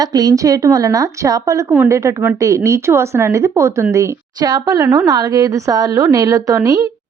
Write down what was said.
Clean చేయటం వలన చేపలకు ఉండేటటువంటి నీచు వాసన అనేది పోతుంది. చేపలను 4-5 సార్లు నీళ్ళతోని